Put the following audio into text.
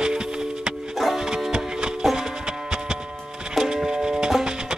(no speech)